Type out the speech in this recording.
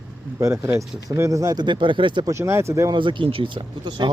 Перехрестя. Самі не знаєте, де перехрестя починається, де воно закінчується. Тут ще.